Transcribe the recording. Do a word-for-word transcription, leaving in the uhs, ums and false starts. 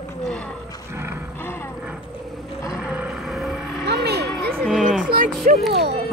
Mommy, this is, looks like sugar.